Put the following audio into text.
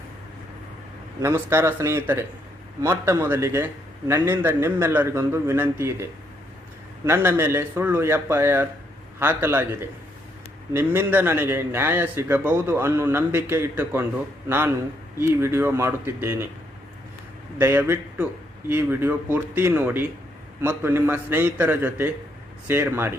ನಮಸ್ಕಾರ ಸ್ನೇಹಿತರೆ, ಮೊಟ್ಟ ಮೊದಲಿಗೆ ನನ್ನಿಂದ ನಿಮ್ಮೆಲ್ಲರಿಗೊಂದು ವಿನಂತಿ ಇದೆ. ನನ್ನ ಮೇಲೆ ಸುಳ್ಳು FIR ಹಾಕಲಾಗಿದೆ. ನಿಮ್ಮಿಂದ ನನಗೆ ನ್ಯಾಯ ಸಿಗಬಹುದು ಅನ್ನೋ ನಂಬಿಕೆ ಇಟ್ಟುಕೊಂಡು ನಾನು ಈ ವಿಡಿಯೋ ಮಾಡುತ್ತಿದ್ದೇನೆ. ದಯವಿಟ್ಟು ಈ ವಿಡಿಯೋ ಪೂರ್ತಿ ನೋಡಿ ಮತ್ತು ನಿಮ್ಮ ಸ್ನೇಹಿತರ ಜೊತೆ ಶೇರ್ ಮಾಡಿ.